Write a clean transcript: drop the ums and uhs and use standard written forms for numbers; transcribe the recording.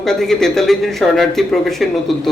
থেকে 43 জন শরণার্থী প্রবেশের নতুন।